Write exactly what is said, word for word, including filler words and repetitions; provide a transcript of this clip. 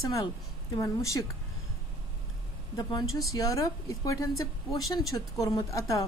स्मेल, تِمن مُشک۔ دپان چھُس یا رب، یِتھ پٲٹھۍ ژےٚ پوشن چھُتھ کوٚرمُت عطا۔